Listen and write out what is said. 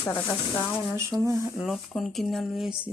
তার কাছে আনার সময় লটকন কিনা লইয়েছি।